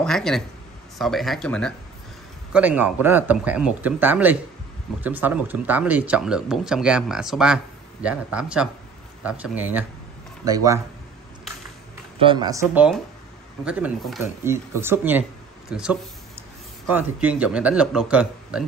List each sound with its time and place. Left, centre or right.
0.0 s speech: centre
12.2 s speech: centre